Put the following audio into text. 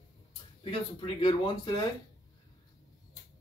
Picked up some pretty good ones today.